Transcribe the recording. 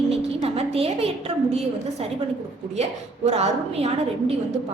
இன்னைக்கு நம்ம தேவையற்ற முடியை வந்து சரி பண்ணி கொடுக்கக்கூடிய ஒரு அருமையான ரெமெடி வந்து.